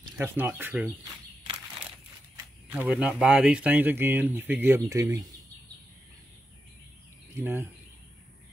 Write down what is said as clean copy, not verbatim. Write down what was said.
That's not true. I would not buy these things again if you give them to me. You know.